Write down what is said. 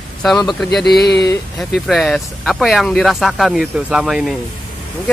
Selama bekerja di Happy Fresh, apa yang dirasakan gitu selama ini? Mungkin.